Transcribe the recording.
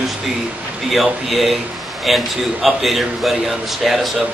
The LPA and to update everybody on the status of